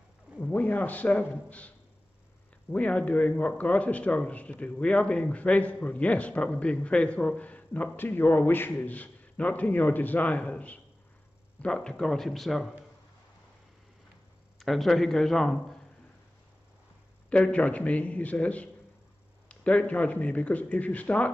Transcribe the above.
We are servants. We are doing what God has told us to do. We are being faithful, yes, but we're being faithful not to your wishes, not to your desires, but to God himself. And so he goes on, don't judge me, he says. Don't judge me, because if you start